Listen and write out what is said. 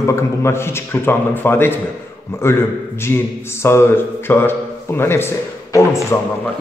Bakın bunlar hiç kötü anlam ifade etmiyor. Ama ölüm, cin, sağır, kör bunların hepsi olumsuz anlamlar.